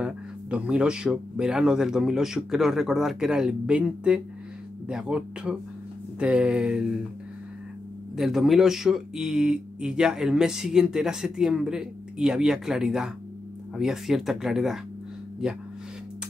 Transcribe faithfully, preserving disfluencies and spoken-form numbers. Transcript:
dos mil ocho, verano del dos mil ocho, creo recordar que era el veinte de agosto del, del dos mil ocho, y, y ya el mes siguiente era septiembre y había claridad, había cierta claridad ya.